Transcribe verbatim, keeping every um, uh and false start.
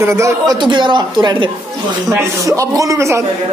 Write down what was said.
और तू क्या कर रहा? तू रहने दे। अब गोलू के साथ।